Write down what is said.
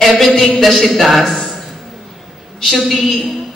Everything that she does should be